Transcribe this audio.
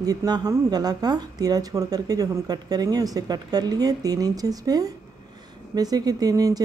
जितना हम गला का तीरा छोड़ करके जो हम कट करेंगे उसे कट कर लिए 3 इंचेस पे। वैसे कि 3 इंच।